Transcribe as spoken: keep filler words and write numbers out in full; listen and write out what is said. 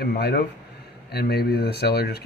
It might have, and maybe the seller just